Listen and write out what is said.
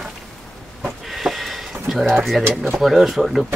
छोराहरूले भेट्नु पर्यो, सोध्नु।